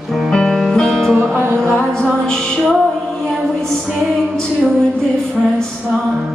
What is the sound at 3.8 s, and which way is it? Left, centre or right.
Music, centre.